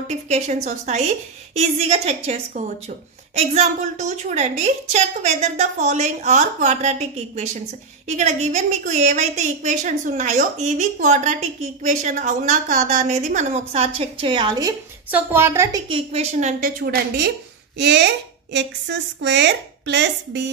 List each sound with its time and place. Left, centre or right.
0.1 s a woman's voice: right